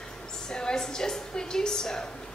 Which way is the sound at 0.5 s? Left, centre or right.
Centre.